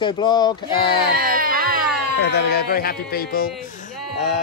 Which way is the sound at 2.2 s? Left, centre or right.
Left.